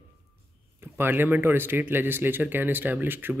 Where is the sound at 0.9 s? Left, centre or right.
Right.